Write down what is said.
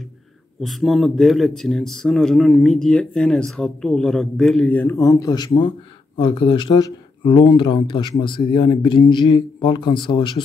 Osmanlı Devleti'nin sınırının Midye Enez hattı olarak belirleyen antlaşma arkadaşlar Londra Antlaşması. Yani 1. Balkan Savaşı.